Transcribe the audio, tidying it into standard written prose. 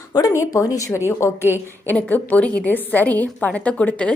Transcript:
உடனே புவனேஸ்வரி ஓகே எனக்கு புரியுது, சரி பணத்தை கொடுத்து.